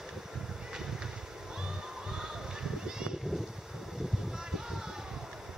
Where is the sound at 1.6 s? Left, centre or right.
Centre.